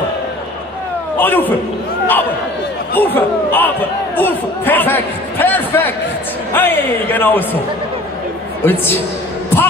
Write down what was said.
Und rauf, runter, rauf, runter, rauf. Perfekt, perfekt. Hey, genau so. Und jetzt.